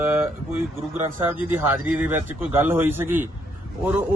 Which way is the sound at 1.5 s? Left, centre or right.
Centre.